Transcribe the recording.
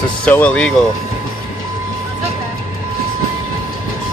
This is so illegal. It's okay.